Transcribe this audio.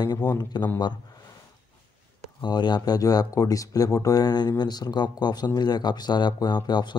Phone के number. और यहाँ पे जो है आपको display photo and animation का आपको ऑप्शन मिल जाएगा। काफ़ी सारे आपको यहाँ पे ऑप्शन।